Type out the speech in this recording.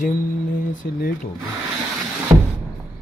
Gym में से late हो गए।